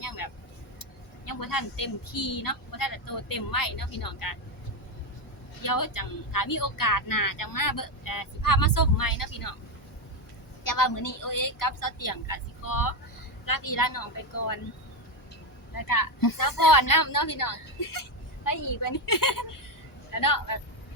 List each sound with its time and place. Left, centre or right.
0.2 s vehicle: left
0.8 s speech: left
5.6 s speech: left
10.6 s speech: left
15.7 s speech: left